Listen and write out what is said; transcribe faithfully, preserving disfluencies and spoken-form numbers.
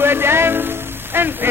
A dance and.